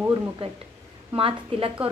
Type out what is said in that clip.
मोर मुकुट, माथ तिलक।